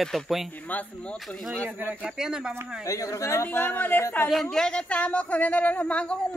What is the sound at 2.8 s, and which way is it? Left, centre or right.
Speech, left.